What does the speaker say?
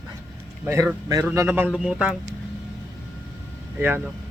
Mayroon na namang lumutang. Ayan o.